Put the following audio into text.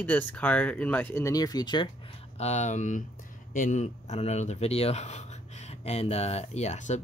This car in the near future, in, I don't know, another video. And yeah, so.